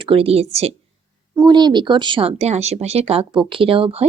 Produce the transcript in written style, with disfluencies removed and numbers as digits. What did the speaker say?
করে দিয়েছে। গুলির বিকট শব্দে আশেপাশের কাক পক্ষীরাও ভয়।